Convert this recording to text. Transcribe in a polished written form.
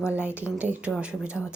লাইটিংটা একটু অসুবিধা হতে।